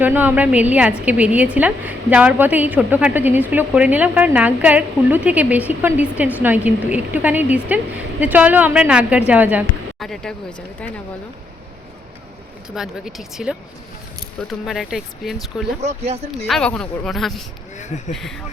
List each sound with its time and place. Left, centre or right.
0.0 s a woman's voice: centre
12.7 s a woman's voice: centre
14.6 s a woman's voice: centre
15.8 s speech: right
16.5 s a woman's voice: centre